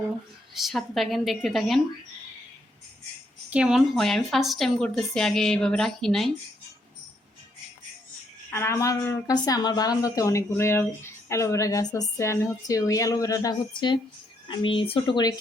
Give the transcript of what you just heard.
সাথে থাকেন, দেখতে থাকেন কেমন হয়। আমি ফার্স্ট টাইম করতেছি, আগে এইভাবে রাখি নাই। আর আমার কাছে আমার বারান্দাতে অনেকগুলো অ্যালোভেরা গাছ আছে। আমি হচ্ছে ওই অ্যালোভেরাটা হচ্ছে আমি ছোট করে।